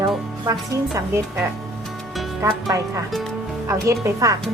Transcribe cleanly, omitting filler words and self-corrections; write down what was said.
วัคซีนสำเร็จก็ กลับไปค่ะ เอาเฮ็ดไปฝาก